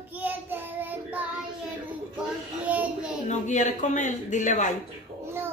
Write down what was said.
¿No quieres comer? Dile bye. No.